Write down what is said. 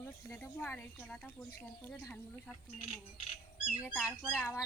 ফেলে দেবো আর এই তলাটা পরিষ্কার করে ধানগুলো সব তুলে নেবো, নিয়ে তারপরে আবার।